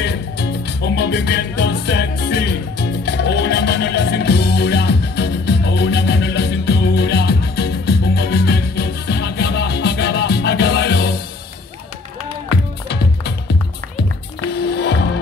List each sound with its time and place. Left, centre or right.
0.0 s music: left
12.8 s music: left
14.5 s music: left